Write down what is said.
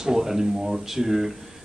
Anymore to